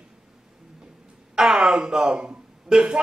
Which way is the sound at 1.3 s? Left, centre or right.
Centre.